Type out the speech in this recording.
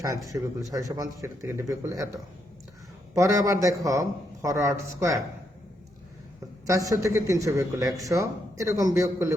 37 বিয়োগ করলে 650, এটা থেকে এটা বিয়োগ করলে এত। পরে আবার দেখো ফরওয়ার্ড স্কোয়ার, 400 থেকে 300 বিয়োগ করলে 100, এরকম বিয়োগ করলে।